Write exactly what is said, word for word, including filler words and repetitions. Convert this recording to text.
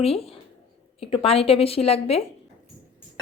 একটু পানিটা বেশি লাগবে।